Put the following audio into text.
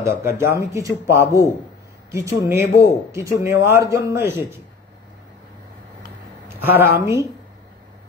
দরকার যে আমি কিছু পাবো, কিছু নেব, কিছু নেওয়ার জন্য এসেছি। আর আমি